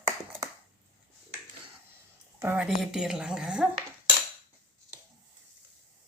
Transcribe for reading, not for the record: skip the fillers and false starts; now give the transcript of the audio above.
இப்போ வடிகட்டிடலாங்க.